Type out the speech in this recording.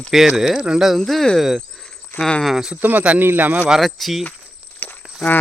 பேர். ரெண்டாவது வந்து சுத்தமாக தண்ணி இல்லாமல் வறட்சி.